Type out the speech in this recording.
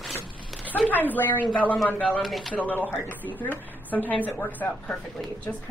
Sometimes layering vellum on vellum makes it a little hard to see through. Sometimes it works out perfectly. It just